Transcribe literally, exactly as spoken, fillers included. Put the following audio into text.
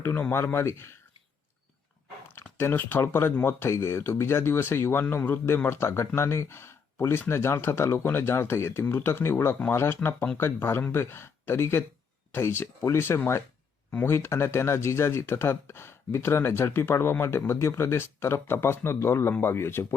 માર મારી તેનું સ્થળ પર જ મોત થઈ ગયું હતું. બીજા દિવસે યુવાનનો મૃતદેહ મળતા ઘટનાની પોલીસને જાણ થતાં લોકોને જાણ થઈ હતી. મૃતકની ઓળખ મહારાષ્ટ્રના પંકજ ભારંભે તરીકે થઈ છે. પોલીસે મોહિત અને તેના જીજાજી તથા મિત્રને ઝડપી પાડવા માટે મધ્યપ્રદેશ તરફ તપાસનો દોર લંબાવ્યો છે.